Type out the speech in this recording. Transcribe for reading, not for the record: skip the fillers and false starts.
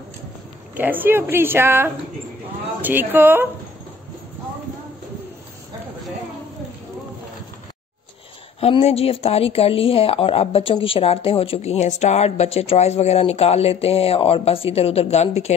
कैसी हो प्रीशा, ठीक हो? हमने जी इफ्तारी कर ली है और अब बच्चों की शरारतें हो चुकी हैं स्टार्ट। बच्चे टॉयज़ वगैरह निकाल लेते हैं और बस इधर उधर गंद बिखेर।